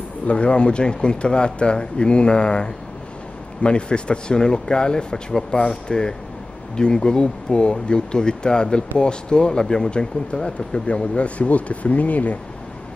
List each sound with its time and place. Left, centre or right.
0.3 s speech: left